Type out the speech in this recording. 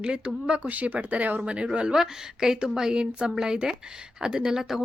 ತುಂಬ ಖುಷಿ ಪಡ್ತಾರೆ ಅವ್ರ ಮನೆಯವರು ಅಲ್ವಾ. ಕೈ ತುಂಬ ಏನು ಸಂಬಳ ಇದೆ ಅದನ್ನೆಲ್ಲ ತಗೊಂಡು.